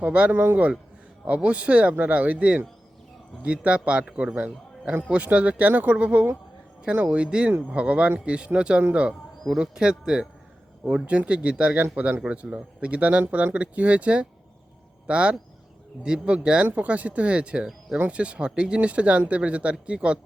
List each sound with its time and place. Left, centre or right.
0.0 s a man's voice: right